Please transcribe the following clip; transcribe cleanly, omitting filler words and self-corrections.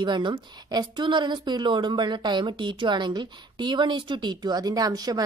വണ്ണും S2 എന്ന് പറയുന്ന സ്പീഡിൽ ഓടുമ്പോഴുള്ള ടൈം T2 ആണെങ്കിൽ T1 is to T2 അതിന്റെ അംശം.